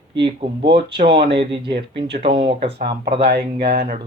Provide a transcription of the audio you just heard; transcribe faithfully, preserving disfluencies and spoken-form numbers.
ఈ కుంభోత్సవం అనేది జరిపించటం ఒక సాంప్రదాయంగా నడు.